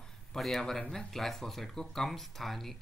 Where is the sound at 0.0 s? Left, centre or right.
Centre.